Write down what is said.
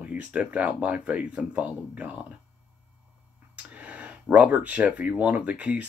He stepped out by faith and followed God. Robert Sheffey, one of the key